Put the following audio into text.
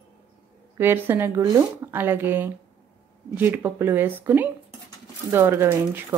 వేరుశనగ గుళ్ళు అలాగే జీడిపప్పులు వేసుకుని దోరగా వేయించుకోవాలి.